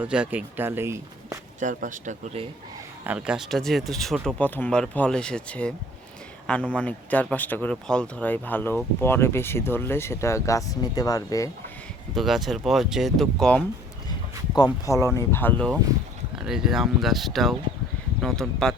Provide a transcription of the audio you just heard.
যে এক এক ডালেই 4-5টা করে। আর গাছটা যেহেতু ছোট, প্রথমবার ফল এসেছে, আনুমানিক 4-5টা করে ফল ধরাই ভালো। পরে বেশি ধরলে সেটা গাছ নিতে পারবে, কিন্তু গাছের বয়স যেহেতু কম, কম ফলনই ভালো। আর এই যে আম গাছটাও নতুন পাতা।